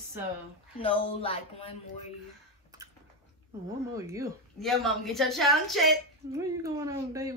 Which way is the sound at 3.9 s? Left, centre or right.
Centre.